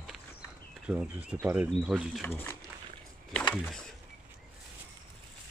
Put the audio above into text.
Trzeba przez te parę dni chodzić, bo to jest.